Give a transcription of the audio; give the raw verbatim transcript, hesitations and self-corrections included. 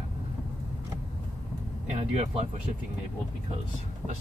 And I do have flat foot shifting enabled because that's